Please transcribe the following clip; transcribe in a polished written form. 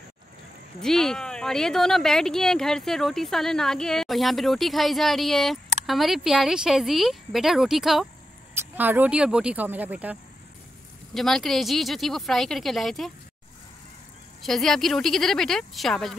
जी। और ये दोनों बैठ गए हैं, घर से रोटी सालन आ गए हैं और यहाँ पे रोटी खाई जा रही है। हमारे प्यारे शहजी बेटा रोटी खाओ, हाँ रोटी और बोटी खाओ मेरा बेटा। जमाल कलेजी जो थी वो फ्राई करके लाए थे। शहजी आपकी रोटी किधर है बेटे? शाबाश।